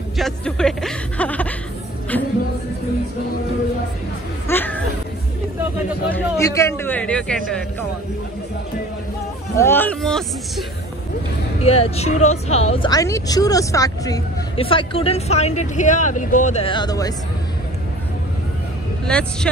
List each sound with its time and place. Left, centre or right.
0.2 s music: centre
4.5 s music: centre
6.1 s speech: centre
9.6 s speech: centre
11.6 s a woman's voice: left
19.0 s speech: centre